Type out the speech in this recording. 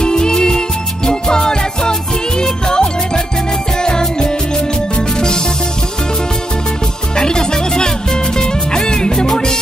Tu corazoncito me pertenece a mí. Arriba se goza. Ahí.